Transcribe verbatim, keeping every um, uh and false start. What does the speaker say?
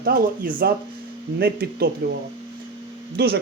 І зад не підтоплювало. Дуже.